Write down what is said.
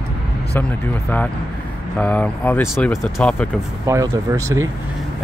Something to do with that. Obviously with the topic of biodiversity.